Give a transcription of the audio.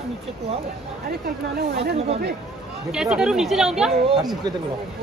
नीचे तो आओ। अरे कल्पना ना हो ना रुको पे। कैसे करूँ, नीचे जाऊँ क्या? हर्षित को इधर बुलाओ।